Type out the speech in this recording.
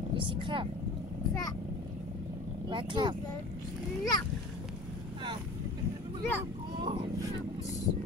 You see crab? Crab. Where crab? Crab. Crab.